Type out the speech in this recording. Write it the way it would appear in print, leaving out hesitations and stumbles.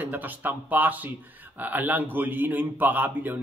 È andato a stamparsi all'angolino, imparabile.